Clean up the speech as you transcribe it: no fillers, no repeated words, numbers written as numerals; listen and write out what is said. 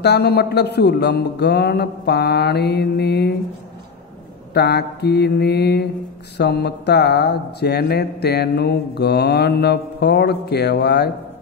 ક્ષમતાનો મતલબ શું? લંબઘન પાણીની ટાંકીની ક્ષમતા, જેને તેનું ઘનફળ કહેવાય.